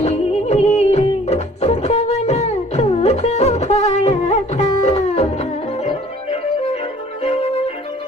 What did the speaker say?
रे, सुचवना तूच उपाय आता.